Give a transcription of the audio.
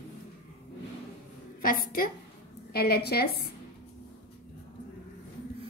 First LHS.